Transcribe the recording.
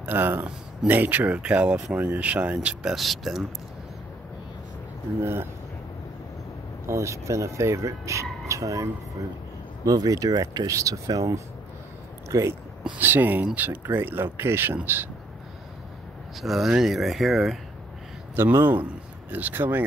nature of California shines best in. And always been a favorite time for movie directors to film great scenes at great locations. So anyway, here the moon is coming.